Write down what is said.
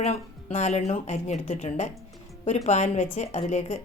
പഴം നാലെണ്ണവും അരിഞ്ഞെടുത്തിട്ടുണ്ട്. ഒരു പാൻ വെച്ച് അതിലേക്ക്